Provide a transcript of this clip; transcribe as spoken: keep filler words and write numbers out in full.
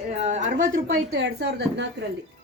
ಅರವತ್ತು ರೂಪಾಯಿ ಇತ್ತು ಎರಡ್ ಸಾವಿರದ ಹದಿನಾಲ್ಕರಲ್ಲಿ.